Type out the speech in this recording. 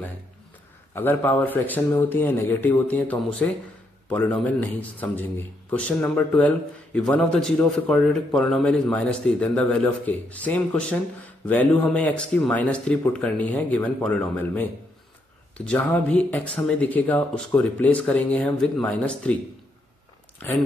है। अगर power fraction में होती है, नेगेटिव होती है, तो हम उसे पॉलिनोमियल नहीं समझेंगे। Question number 12, if one of the zero of a quadratic polynomial is -3 then the value of k। Same question, value हमें x की -3 पुट करनी है गिवन पॉलिनोमियल में। तो जहां भी x हमें दिखेगा उसको रिप्लेस करेंगे हम विद -3 एंड।